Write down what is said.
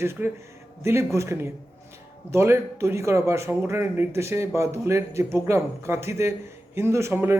বিশেষ করে দিলীপ ঘোষকে নিয়ে। দলের তৈরি করা বা সংগঠনের নির্দেশে বা দলের যে প্রোগ্রাম কাঁথিতে হিন্দু সম্মেলন।